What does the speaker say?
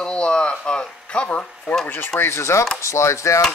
Little cover for it, which just raises up, slides down.